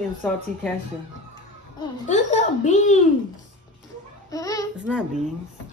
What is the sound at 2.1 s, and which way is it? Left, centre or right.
Speech, centre.